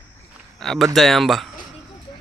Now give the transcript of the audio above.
આ બધા આંબા.